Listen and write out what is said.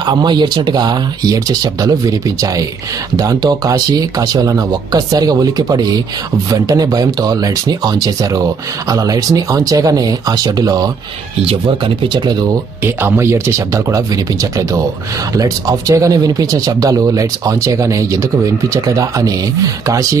అమ్మాయి ఏడ్చినట్టుగా ఏడ్చే శబ్దాలు వినిపించాయి. దాంతో కాశీ వాళ్ళ ఒక్కసారిగా ఉలిక్కిపడి వెంటనే భయంతో లైట్స్ ని ఆన్ చేశారు. అలా లైట్స్ ని ఆన్ చేయగానే ఆ షెడ్డులో ఎవ్వరు కనిపించట్లేదు, ఏ అమ్మాయి ఏడ్చే శబ్దాలు కూడా వినిపించట్లేదు. లైట్స్ ఆఫ్ చేయగానే వినిపించిన శబ్దాలు లైట్స్ ఆన్ చేయగానే ఎందుకు వినిపించట్లేదా అని కాశీ.